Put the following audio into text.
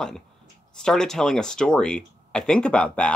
Started telling a story, I think about that.